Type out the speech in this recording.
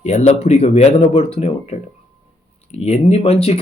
ఎల్లప్పుడూ ఇక వేదన పడుతూనే ఉంటాడు. ఎన్ని మంచి